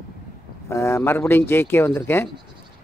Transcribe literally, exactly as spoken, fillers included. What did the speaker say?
மறுபடியும் ஜேகே வந்திருக்கேன்.